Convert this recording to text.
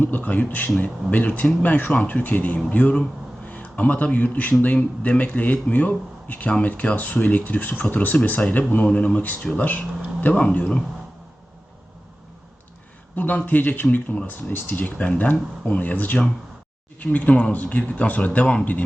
Mutlaka yurt dışını belirtin. Ben şu an Türkiye'deyim diyorum. Ama tabii yurt dışındayım demekle yetmiyor. İkametgah, su, elektrik, su faturası vesaire, bunu oynamak istiyorlar. Devam diyorum. Buradan TC kimlik numarasını isteyecek benden. Onu yazacağım. Kimlik numaramızı girdikten sonra devam dediğim.